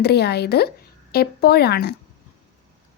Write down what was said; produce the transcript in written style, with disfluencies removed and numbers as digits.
മന്ത്രിയായത് എപ്പോഴാണ്?